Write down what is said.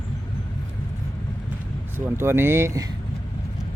ส่วนตัวนี้